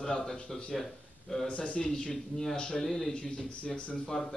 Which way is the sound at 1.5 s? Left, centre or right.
Left.